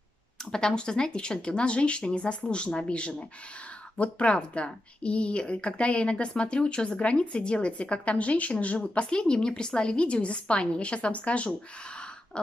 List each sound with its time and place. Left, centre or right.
0.5 s speech: centre